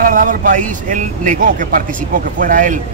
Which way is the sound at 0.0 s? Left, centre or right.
Right.